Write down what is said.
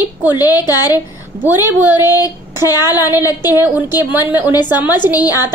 को लेकर बुरे बुरे ख्याल आने लगते हैं उनके मन में, उन्हें समझ नहीं आता।